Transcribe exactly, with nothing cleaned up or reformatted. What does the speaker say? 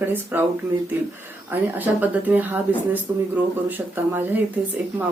Sprout मिळतील आणि अशा पद्धतीने हा बिझनेस तुम्ही ग्रो करू शकता. माझ्या इथेच एक.